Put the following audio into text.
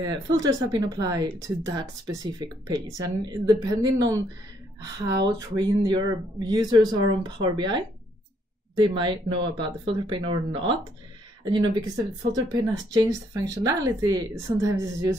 Filters have been applied to that specific page. And depending on how trained your users are on Power BI, they might know about the FilterPane or not. And you know, because the FilterPane has changed the functionality, sometimes it's